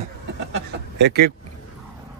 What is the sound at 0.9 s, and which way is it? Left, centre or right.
Speech, right.